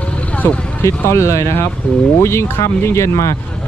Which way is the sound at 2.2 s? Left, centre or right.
Left.